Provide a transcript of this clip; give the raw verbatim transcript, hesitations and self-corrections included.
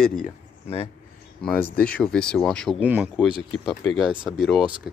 Né? Mas deixa eu ver se eu acho alguma coisa aqui para pegar essa birosca.